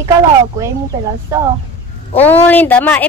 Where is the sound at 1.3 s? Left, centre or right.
Centre.